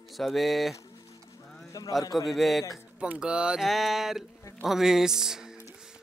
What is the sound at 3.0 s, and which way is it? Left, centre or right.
Speech, centre.